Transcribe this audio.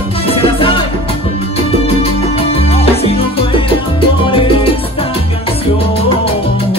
Si se la saben. Si no fuera por esta canción.